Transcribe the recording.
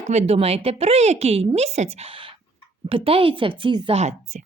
Як ви думаєте, про який місяць питається в цій загадці?